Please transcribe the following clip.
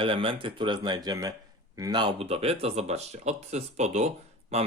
Elementy, które znajdziemy na obudowie, to zobaczcie, od spodu mamy